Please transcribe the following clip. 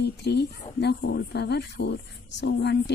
3 the whole power 4. So 1.